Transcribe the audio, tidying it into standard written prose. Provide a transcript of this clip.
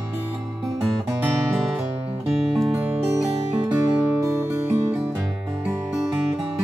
(no speech)